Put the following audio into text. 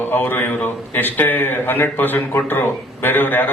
ಅವರು ಇವರು ಎಷ್ಟೇ 100% ಕೊಟ್ಟರು ಬೇರೆಯವ್ರು ಯಾರು.